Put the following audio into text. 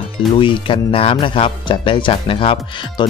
ลุยกันน้ำนะครับ จัดได้จัดนะครับต้น